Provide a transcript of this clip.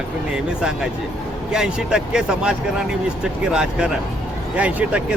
नेहमी सांगायचे की 80% समाजकारण आणि 20% राजकारण. या 80%